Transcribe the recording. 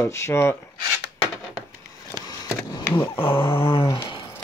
That shot.